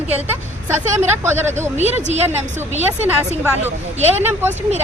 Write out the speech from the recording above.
వెళ్తే ససేమిరా కుదరదు. మీరు GNMs, BSc nursing వాళ్ళు, ఏఎన్ఎం పోస్ట్ మీరు.